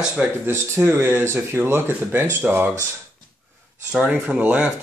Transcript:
Aspect of this too is if you look at the Benchdogs, starting from the left,